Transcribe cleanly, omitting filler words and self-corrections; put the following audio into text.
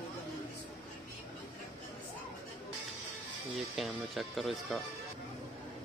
ये camera check करो इसका।